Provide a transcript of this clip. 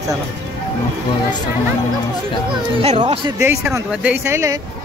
ଚାଲ। ଆମ ପୁଅ ଦର୍ଶକମାନଙ୍କୁ ନମସ୍କାର କରୁଛନ୍ତି। ରସ ଦେଇ ସାରନ୍ତୁ, ଦେଇ ସାରିଲେ।